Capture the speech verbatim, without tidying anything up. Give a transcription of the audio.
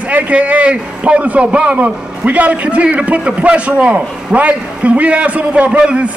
A K A POTUS Obama, we gotta continue to put the pressure on, right? Because we have some of our brothers and